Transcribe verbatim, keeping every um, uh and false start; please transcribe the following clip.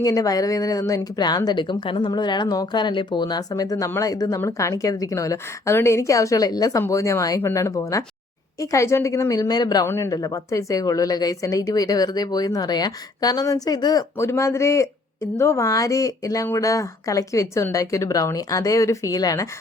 എന്റെ വയറുവേദന ഇതൊന്നും എനിക്ക് ഭ്രാന്തെടുക്കും. കാരണം നമ്മൾ ഒരാളെ നോക്കാനല്ലേ പോകുന്നത്. ആ സമയത്ത് നമ്മളെ ഇത് നമ്മൾ കാണിക്കാതിരിക്കണമല്ലോ. അതുകൊണ്ട് എനിക്ക് ആവശ്യമുള്ള എല്ലാ സംഭവവും ഞാൻ വാങ്ങിക്കൊണ്ടാണ് പോകുന്നത്. ഈ കഴിച്ചുകൊണ്ടിരിക്കുന്ന മിൽമേരെ ബ്രൗണി ഉണ്ടല്ലോ, പത്ത് പൈസയെ കൊള്ളൂല ഗൈസ്. എന്റെ ഇരുപത് രൂപ വെറുതെ പോയി എന്ന് പറയാം. കാരണം എന്ന് വെച്ചാൽ ഇത് ഒരുമാതിരി എന്തോ വാരി എല്ലാം കൂടെ കലക്കി വെച്ച് ഉണ്ടാക്കിയൊരു ബ്രൗണി, അതേ ഒരു ഫീലാണ്.